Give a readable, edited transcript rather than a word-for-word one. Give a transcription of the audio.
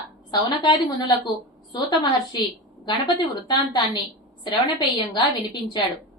శౌనకాది మునులకు సూత మహర్షి Ganapati వృత్తాంతాన్ని శ్రవణపేయంగా వినిపించాడు.